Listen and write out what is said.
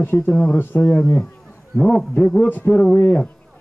Значительном расстоянии. Но бегут впервые.